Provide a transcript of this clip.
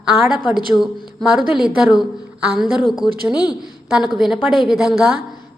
ఆడపడుచు, మరుదులిద్దరూ అందరూ కూర్చుని తనకు వినపడే విధంగా.